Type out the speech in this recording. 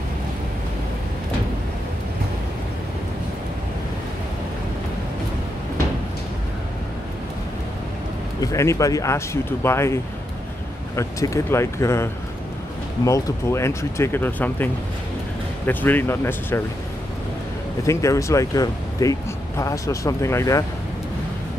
If anybody asks you to buy a ticket, like a multiple entry ticket or something, that's really not necessary. I think there is like a day pass or something like that.